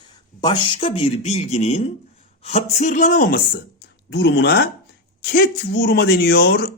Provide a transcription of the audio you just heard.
Başka bir bilginin hatırlanamaması durumuna ket vurma deniyor.